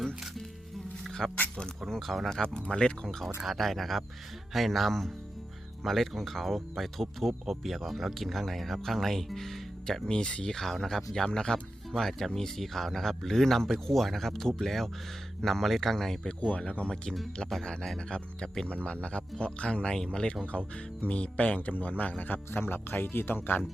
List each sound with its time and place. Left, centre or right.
1.2 s speech: centre
3.4 s speech: centre
10.1 s speech: centre
10.6 s speech: centre
16.4 s speech: left